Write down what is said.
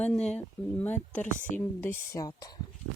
Мене 1,70 м.